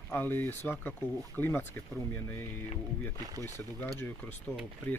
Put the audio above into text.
Ali svakako klimatske promjene i uvjeti koji se događaju kroz to.